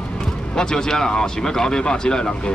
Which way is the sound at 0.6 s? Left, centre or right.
Centre.